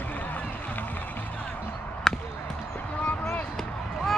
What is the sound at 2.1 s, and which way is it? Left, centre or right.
Basketball bounce, centre.